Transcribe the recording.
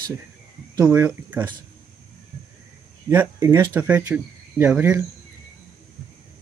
Estuve yo en casa. Ya en esta fecha de abril.